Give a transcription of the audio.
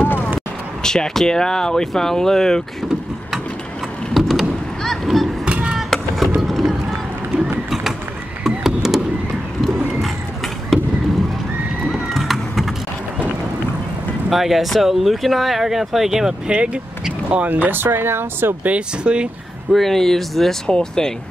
Check it out, we found Luke. All right guys, so Luke and I are going to play a game of pig on this right now. So basically, we're going to use this whole thing.